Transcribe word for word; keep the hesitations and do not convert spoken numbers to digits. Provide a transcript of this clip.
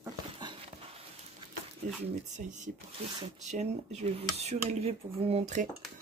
Et je vais mettre ça ici pour que ça tienne. Je vais vous surélever pour vous montrer.